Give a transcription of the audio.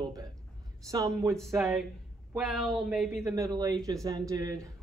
Bit. Some would say, well, maybe the Middle Ages ended.